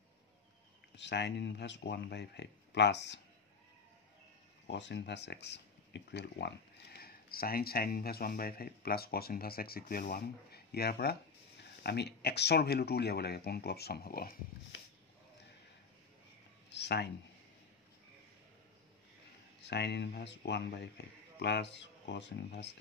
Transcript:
Sin inverse 1 by 5 plus cos inverse x equal 1. Sin inverse 1 by 5 plus cos inverse x equal 1. ইয়াৰ পৰা আমি এক্সৰ ভেলুটো উলিয়াব লাগে, কোনটো অপশ্যন হ'ব। Sin inverse 1 by 5 plus cos inverse।